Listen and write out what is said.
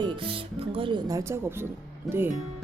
분갈이 날짜가 없었는데.